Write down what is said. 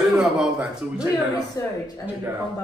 I didn't know about that, so we check Do your that out. Check research and then you come that out. back.